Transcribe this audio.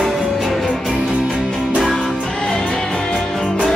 Nothing.